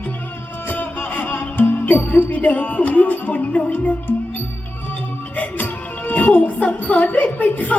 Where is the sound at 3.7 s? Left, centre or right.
Left.